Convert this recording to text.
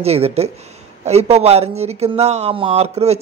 ചെയ്തിട്ട് ഇപ്പോൾ വരഞ്ഞിരിക്കുന്ന ആ മാർക്കർ വെച്ച്.